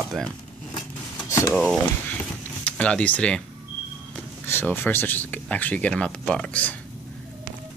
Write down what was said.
Them. So I got these today. So first, let's just actually get them out the box.